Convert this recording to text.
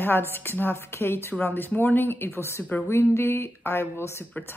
I had 6.5K to run this morning. It was super windy. I was super